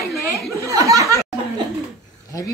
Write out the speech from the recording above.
Have you